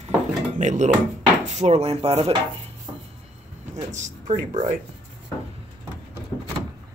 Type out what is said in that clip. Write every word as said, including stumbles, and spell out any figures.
Made a little floor lamp out of it. It's pretty bright.